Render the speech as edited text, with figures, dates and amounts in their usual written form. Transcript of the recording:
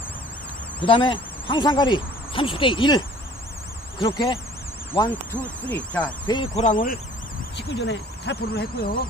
그 다음에 황산가리 30대 1. 그렇게 1, 2, 3. 자, 세 고랑을 19일 전에 살포를 했고요.